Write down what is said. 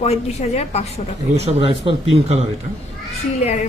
35,500 টাকা। এগুলো সব rice pearl pink colour এটা। থ্রি লেয়ারের।